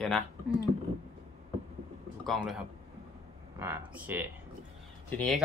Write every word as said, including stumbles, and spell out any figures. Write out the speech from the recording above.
เดี๋ยวนะ อืม ดูกล้องด้วยครับ อ่าโอเค ทีนี้